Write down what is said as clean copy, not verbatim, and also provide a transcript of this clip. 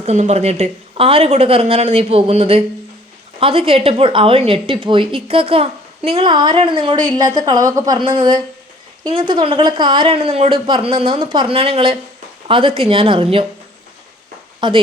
എന്നും പറഞ്ഞിട്ട് ആരെ കൂടെ കറങ്ങാനാണ് നീ പോകുന്നത്? അത് കേട്ടപ്പോൾ അവൾ ഞെട്ടിപ്പോയി. ഇക്കാക്ക, നിങ്ങൾ ആരാണ് നിങ്ങളോട് ഇല്ലാത്ത കളവൊക്കെ പറഞ്ഞത്? ഇങ്ങനത്തെ നുണകളൊക്കെ ആരാണ് നിങ്ങളോട് പറഞ്ഞതെന്ന് ഒന്ന് പറഞ്ഞാൽ നിങ്ങൾ. അതൊക്കെ ഞാൻ അറിഞ്ഞു. അതെ.